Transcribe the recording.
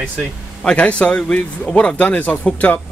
AC. Okay, so what I've done is I've hooked up